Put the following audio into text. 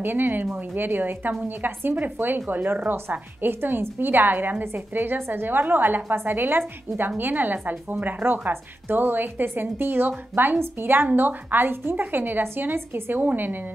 También en el mobiliario de esta muñeca siempre fue el color rosa. Esto inspira a grandes estrellas a llevarlo a las pasarelas y también a las alfombras rojas. Todo este sentido va inspirando a distintas generaciones que se unen en